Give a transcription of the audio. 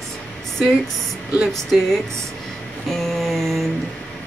Six lipsticks and